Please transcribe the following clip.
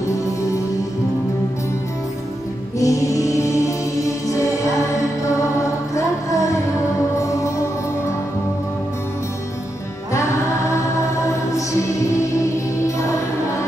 이제 알 것 같아요. 당신이.